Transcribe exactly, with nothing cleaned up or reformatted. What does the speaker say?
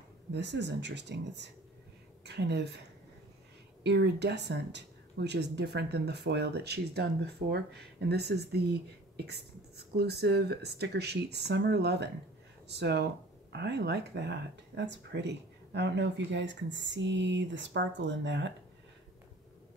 This is interesting. It's kind of iridescent, which is different than the foil that she's done before. And this is the exclusive sticker sheet, Summer Lovin'. So I like that. That's pretty. I don't know if you guys can see the sparkle in that.